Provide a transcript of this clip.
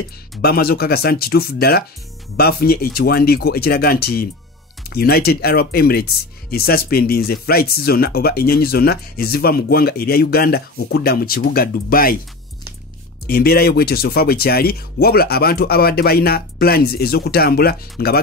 Bamaze okukakasa nti kituufu ddala bafunye ekiwandiiko ekiraga nti United Arab Emirates esuspendinze flights zonna oba ennyonyi zonna eziva mu ggwanga erya Uganda okudda mu kibuga Dubai. Embeera yo bwetyo so far bwekyali, wabula abantu ababadde balina plans ez'okutambula nga.